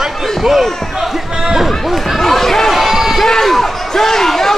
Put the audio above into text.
Move. Move, move, move. Johnny, Johnny, now.